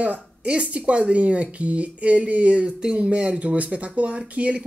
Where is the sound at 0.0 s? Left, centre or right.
Right.